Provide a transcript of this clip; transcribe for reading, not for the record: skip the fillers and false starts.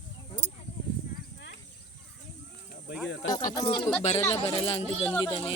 ಅಪರೂಪ ಬರಲ್ಲ ಬರಲ್ಲ ಅಂದು ಬಂದಿದ್ದಾನೆ.